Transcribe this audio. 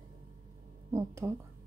Отак.